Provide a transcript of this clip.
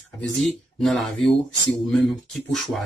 Sa vle di, nan lavi w, se ou menm ki pou chwazi.